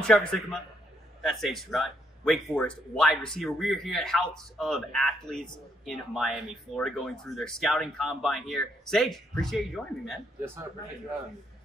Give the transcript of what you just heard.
Trevor Sikkema. That's Sage Surratt, Wake Forest wide receiver. We are here at House of Athletes in Miami, Florida, going through their scouting combine here. Sage, appreciate you joining me, man. Yes, sir. Appreciate you having me.